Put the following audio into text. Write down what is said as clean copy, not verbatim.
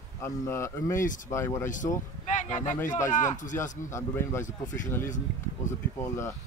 I'm amazed by what I saw. I'm amazed by the enthusiasm. I'm amazed by the professionalism of the people.